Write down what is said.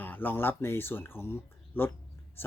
รองรับในส่วนของรถ